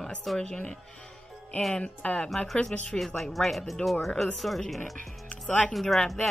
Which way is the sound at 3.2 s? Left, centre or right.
Centre.